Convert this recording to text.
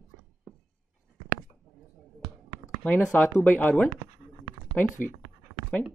Minus R2 by R1 times V. Fine.